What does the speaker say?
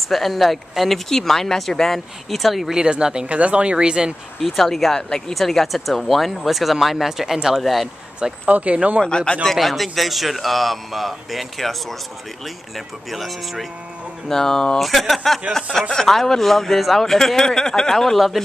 And if you keep Mindmaster banned, E-Telly really does nothing, because that's the only reason E-Telly got set to 1 was because of Mindmaster and Teledad. It's like, okay, no more loops. I think they should ban Chaos Source completely and then put BLS 3. No. I would love this. I would love them.